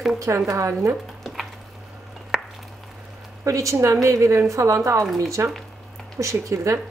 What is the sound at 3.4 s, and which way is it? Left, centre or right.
A woman's voice, right.